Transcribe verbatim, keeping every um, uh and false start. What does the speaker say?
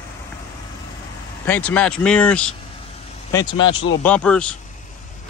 Paint to match mirrors, paint to match little bumpers.